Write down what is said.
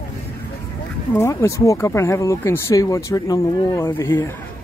All right, let's walk up and have a look and see what's written on the wall over here.